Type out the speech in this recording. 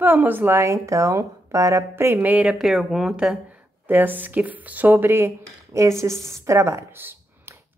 Vamos lá, então, para a primeira pergunta sobre esses trabalhos.